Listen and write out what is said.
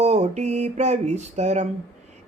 कोटिप्रविस्तरम्।